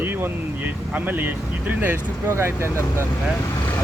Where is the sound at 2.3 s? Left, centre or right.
Right.